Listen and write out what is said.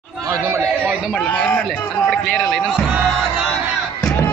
ಇದು ಮಾಡಲಿ, ಇದು ಮಾಡಲಿ, ಇದು ಮಾಡಲಿ, ನನ್ನ ಕಡೆ ಕ್ಲಿಯರ್ ಇಲ್ಲ ಇದನ್ನು.